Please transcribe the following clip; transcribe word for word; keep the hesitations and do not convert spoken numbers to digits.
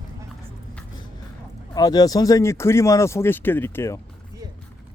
아, 제가 선생님 그림 하나 소개시켜 드릴게요.